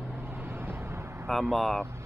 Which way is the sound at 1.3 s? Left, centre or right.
Centre.